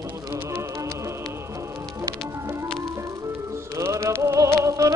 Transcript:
Se revota.